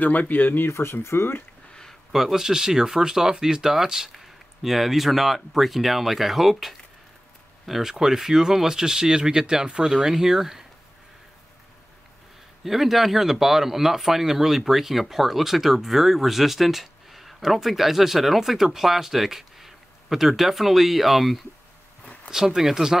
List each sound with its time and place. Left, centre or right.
0.0 s speech: left
0.7 s speech: left
2.1 s speech: centre
12.6 s speech: centre
22.0 s a sound: left
22.3 s speech: centre